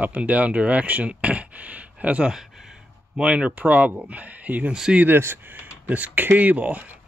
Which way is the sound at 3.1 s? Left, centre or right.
Centre.